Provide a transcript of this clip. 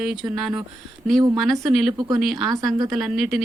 చేయుచున్నాను. నీవు మనస్సు నిలుపుకొని ఆ సంగతులన్నిటినీ.